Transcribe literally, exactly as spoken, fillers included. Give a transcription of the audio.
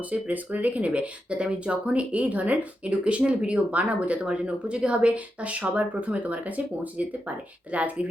অবশ্যই প্রেস করে রেখে নেবে, যাতে আমি যখনই এই ধরনের এডুকেশনাল ভিডিও বানাবো যা তোমার জন্য উপযোগী হবে, তা সবার প্রথমে তোমার কাছে পৌঁছে যেতে পারে। তাহলে আজকের।